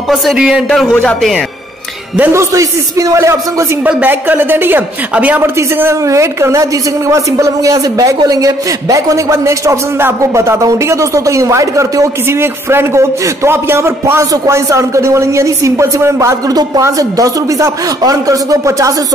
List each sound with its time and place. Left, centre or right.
0.1 s speech: centre
0.4 s a man's voice: centre
2.3 s a woman's voice: right
3.8 s a woman's voice: right
6.0 s a woman's voice: right
9.9 s a woman's voice: right
16.4 s a man's voice: right
17.0 s speech: right